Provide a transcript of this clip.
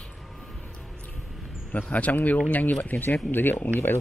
Vâng, ở trong video nhanh như vậy thì em sẽ giới thiệu như vậy thôi.